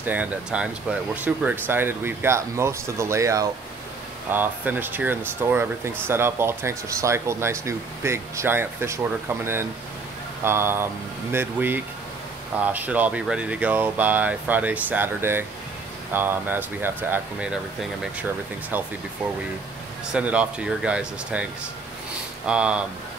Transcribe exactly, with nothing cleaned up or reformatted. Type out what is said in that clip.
At times, but we're super excited. We've got most of the layout uh, finished here in the store. Everything's set up. All tanks are cycled. Nice new big giant fish order coming in um, midweek. Uh, should all be ready to go by Friday, Saturday, um, as we have to acclimate everything and make sure everything's healthy before we send it off to your guys' tanks. Um,